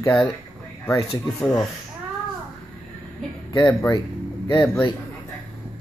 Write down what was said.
Got it. Bryce, take your foot off. Go ahead, Blake. Go ahead, Blake.